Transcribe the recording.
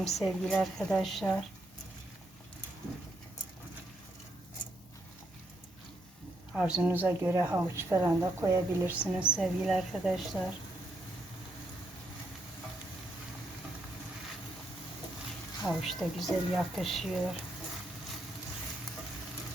Sevgili arkadaşlar. Arzunuza göre havuç falan da koyabilirsiniz sevgili arkadaşlar. Havuç da güzel yakışıyor.